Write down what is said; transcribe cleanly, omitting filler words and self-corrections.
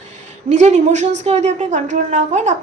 নিজের ইমোশনসকে যদি আপনি কন্ট্রোল না করেন।